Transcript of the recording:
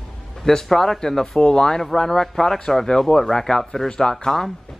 This product and the full line of Rhino Rack products are available at rackoutfitters.com.